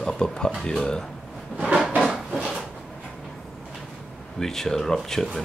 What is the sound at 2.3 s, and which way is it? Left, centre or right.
Drawer open or close, centre.